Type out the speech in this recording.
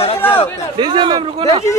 Daisy ma'am रुको ना।